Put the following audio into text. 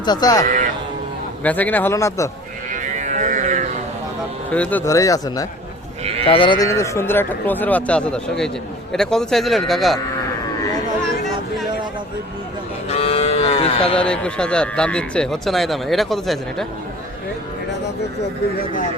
চাচা, বেচা কিনা হলো না তো? শুধু তো ধরেই আছেন না। চাচারাতে কিন্তু সুন্দর একটা ক্রসের বাচ্চা আছে দর্শক। এই যে এটা কত চাইছিলেন কাকা? 20,000, 21,000 দাম দিচ্ছে, হচ্ছে না এই দামে। এটা কত চাইছেন এটা? এটা 24,000।